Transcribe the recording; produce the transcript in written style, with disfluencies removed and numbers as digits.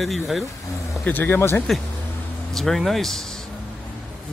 Viajero, para que llegue más gente. It's very nice.